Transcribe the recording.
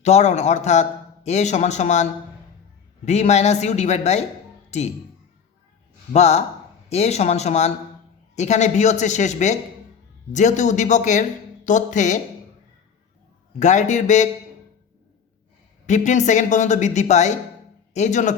ত্বরণ অর্থাৎ এ সমান সমান V minus U divide by T, বা এ সমান সমান, এখানে ভি হচ্ছে শেষ বেগ। যেহেতু উদ্দীপকের তথ্যে গাড়িটির বেগ 15 সেকেন্ড পর্যন্ত বৃদ্ধি পায়, এই জন্য।